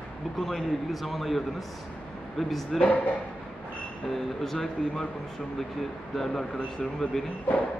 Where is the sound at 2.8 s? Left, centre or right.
Left.